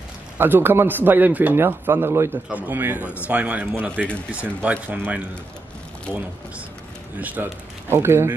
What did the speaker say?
Also kann man es weiterempfehlen, ja, für andere Leute. Ich komme zweimal im Monat wegen ein bisschen weit von meiner Wohnung in der Stadt. Okay.